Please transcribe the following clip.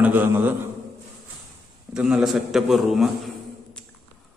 കയറുന്നത്. ഇത് നല്ല സെറ്റപ്പ് റൂം.